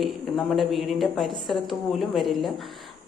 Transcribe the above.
നമ്മുടെ വീടിന്റെ പരിസരത്ത് പോലും വരില്ല.